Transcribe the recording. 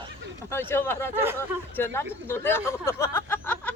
저 봐라, 저 남자 노래하고.